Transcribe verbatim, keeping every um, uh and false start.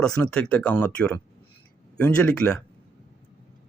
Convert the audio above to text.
Burasını tek tek anlatıyorum. Öncelikle.